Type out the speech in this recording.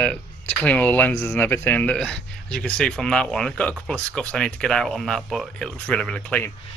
To clean all the lenses and everything. As you can see from that one, I've got a couple of scuffs I need to get out on that, but it looks really, really clean.